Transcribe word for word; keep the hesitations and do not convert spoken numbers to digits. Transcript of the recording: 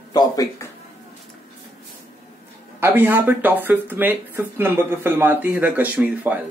Topic. अब यहाँ पे टॉप फिफ्थ में फिफ्थ नंबर पे फिल्म आती है the Kashmir file.